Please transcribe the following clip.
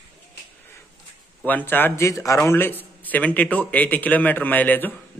One charge is around 70 to 80 kilometer mileage.